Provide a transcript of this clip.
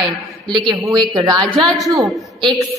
એટલે કે હું એક રાજા છું, એક.